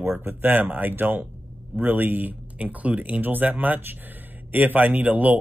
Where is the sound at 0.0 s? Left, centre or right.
Right.